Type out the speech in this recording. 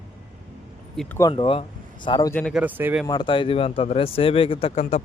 ಇಟ್ಕೊಂಡು ಸಾರ್ವಜನಿಕರ ಸೇವೆ ಮಾಡ್ತಾ ಇದ್ದೀವಿ ಅಂತಂದರೆ ಸೇವೆಗೆ ತಕ್ಕಂಥ.